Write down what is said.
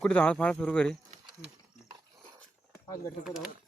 Kuri dangor par puru guri.